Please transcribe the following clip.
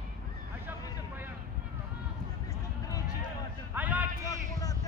Hai, Ioachi!